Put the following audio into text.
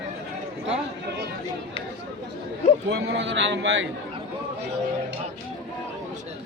কই মনে হয় আলম ভাই।